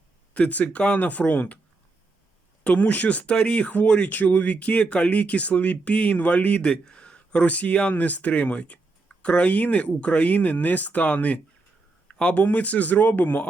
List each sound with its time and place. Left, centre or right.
0.3 s speech: left
2.6 s speech: left
12.0 s a sound: left
12.4 s speech: left